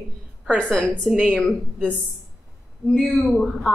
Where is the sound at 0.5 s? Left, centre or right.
Centre.